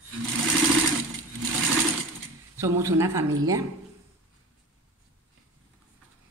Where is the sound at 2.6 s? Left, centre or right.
Centre.